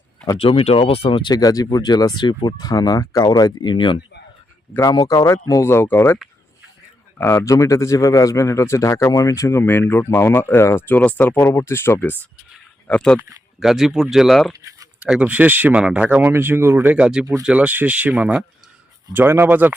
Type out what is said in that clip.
আর জমিটার অবস্থান হচ্ছে গাজীপুর জেলা, শ্রীপুর থানা, কাওরাইদ ইউনিয়ন, গ্রাম ও কাওরাইদ, মৌজা ও কাওরাইদ। আর জমিটাতে যেভাবে আসবেন, এটা হচ্ছে ঢাকা ময়মনসিংহ মেইন রোড, মাওনা চৌরাস্তার পরবর্তী স্টপেজ, অর্থাৎ গাজীপুর জেলার একদম শেষ সীমানা, ঢাকা ময়মনসিংহ রোডে গাজীপুর জেলার শেষ সীমানা জৈনাবাজার।